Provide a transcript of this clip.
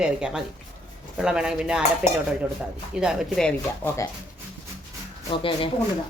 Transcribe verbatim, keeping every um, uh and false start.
വേവിക്കാം, മതി. വെള്ളം വേണമെങ്കിൽ പിന്നെ അരപ്പിന്റെ ഒഴിച്ച് കൊടുത്താൽ മതി. ഇത് വെച്ച് വേവിക്കാം. Okay okay okay. കൊണ്ടുവരാം.